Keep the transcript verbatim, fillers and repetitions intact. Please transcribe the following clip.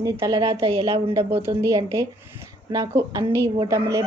నీ తలరాత ఎలా ఉండబోతుంది అంటే నాకు అన్ని ఓటములే.